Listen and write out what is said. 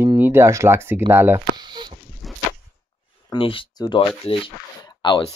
Niederschlagssignale nicht so deutlich aus.